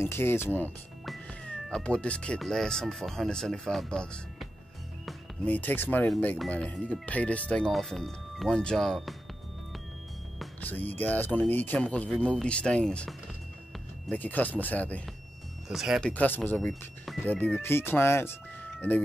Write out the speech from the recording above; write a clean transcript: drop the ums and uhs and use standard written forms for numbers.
In kids' rooms. I bought this kit last summer for 175 bucks. I mean, it takes money to make money. You can pay this thing off in one job. So you guys gonna need chemicals to remove these stains. Make your customers happy. Because happy customers they'll be repeat clients, and they